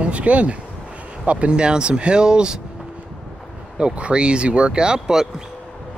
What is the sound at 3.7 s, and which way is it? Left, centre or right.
Speech, right.